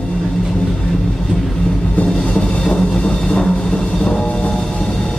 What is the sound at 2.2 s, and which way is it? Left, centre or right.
Music, left.